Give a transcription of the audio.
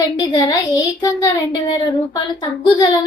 వెండి ధర ఏకంగా 2000 రూపాయలు తగ్గుదలను.